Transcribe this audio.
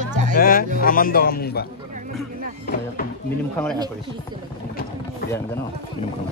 Aman dong amungba. Minum khang re aku. Biar gano, minum khang.